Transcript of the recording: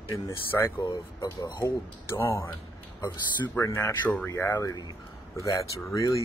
In this cycle of a whole dawn of supernatural reality that's really